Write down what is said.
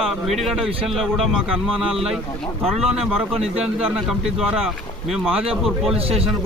మేడిగడ్డ విషయంలో కూడా మాకు అనుమానాలు ఉన్నాయి. త్వరలోనే మరొక నిజ నిర్ధారణ కమిటీ ద్వారా మేము మహదేవ్పూర్ పోలీస్ స్టేషన్.